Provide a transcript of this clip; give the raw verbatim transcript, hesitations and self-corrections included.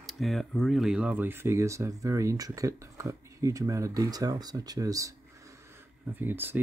Yeah, really lovely figures. They're very intricate. They've got a huge amount of detail, such as, if you can see.